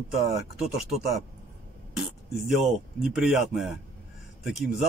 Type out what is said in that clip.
Кто-то что-то сделал неприятное. Таким запахом.